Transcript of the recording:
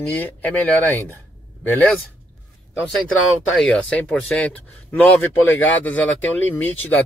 é melhor ainda. Beleza? Então central tá aí, ó, 100%, 9 polegadas, ela tem um limite da